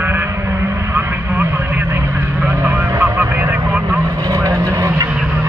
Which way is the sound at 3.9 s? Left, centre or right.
Right.